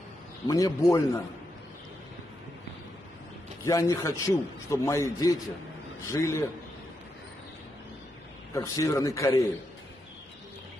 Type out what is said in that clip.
Мне больно. Я не хочу, чтобы мои дети жили как в Северной Корее.